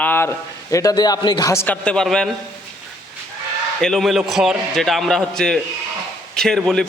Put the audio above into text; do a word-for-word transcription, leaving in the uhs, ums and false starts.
আর এটা দিয়ে আপনি ঘাস কাটতে পারবেন, এলোমেলো খড়, যেটা আমরা হচ্ছে খের বলি।